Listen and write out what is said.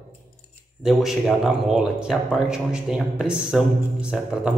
Daí eu vou chegar na mola, que é a parte onde tem a pressão, certo? Para estar